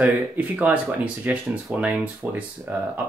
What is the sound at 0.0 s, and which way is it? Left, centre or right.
Speech, centre.